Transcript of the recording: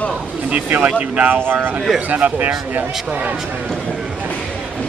And do you feel like you now are 100% up there? Yeah, I'm strong. I'm strong.